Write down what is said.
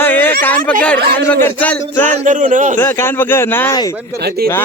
ए, कान पकड, कान पकड, चल चल. धरून. चल, कान पकड. नाही. ते.